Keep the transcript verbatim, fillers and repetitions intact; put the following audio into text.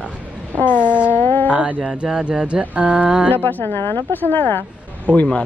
Oh. Ay, ay, ay, ay, ay. No pasa nada, no pasa nada. Uy, madre.